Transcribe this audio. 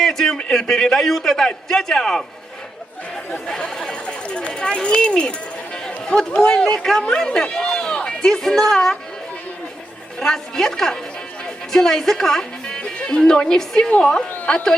Этим и передают это детям. За ними футбольная команда «Десна». Разведка взяла языка. Но не всего, а только.